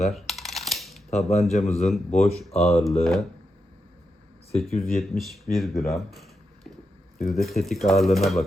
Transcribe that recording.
Tabancamızın boş ağırlığı 871 gram. Bir de tetik ağırlığına bak.